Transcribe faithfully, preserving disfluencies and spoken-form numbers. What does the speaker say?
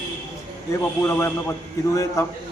એ પપ્પુ રબારી અમને કીધું કે.